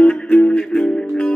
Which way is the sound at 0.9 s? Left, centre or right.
Left.